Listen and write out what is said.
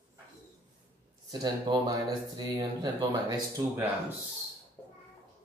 So 10 power minus 3 and 10 power minus 2 grams.